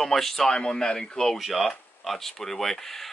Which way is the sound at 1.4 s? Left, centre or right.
Centre.